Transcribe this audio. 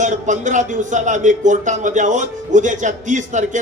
दर 15 दिवसाला आम्ही कोर्टामध्ये आहोत. उद्याच्या 30 तारखेला.